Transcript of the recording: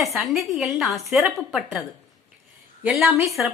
சந்நிதிகள்லாம் சிறப்பு பெற்றது, எல்லாமே சிறப்பு.